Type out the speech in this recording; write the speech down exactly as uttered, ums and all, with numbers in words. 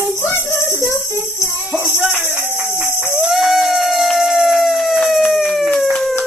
Hooray!